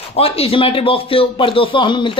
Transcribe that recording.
और इस geometry box के ऊपर दोस्तों हमें मिलता